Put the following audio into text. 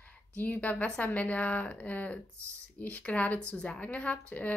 Die über Wassermänner ich gerade zu sagen habt.